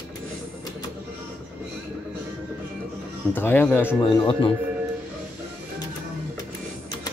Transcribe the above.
Ein Dreier wäre schon mal in Ordnung.